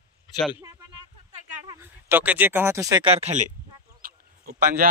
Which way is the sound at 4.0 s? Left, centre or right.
Right.